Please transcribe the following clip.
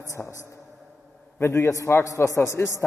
Hast. Wenn du jetzt fragst, was das ist,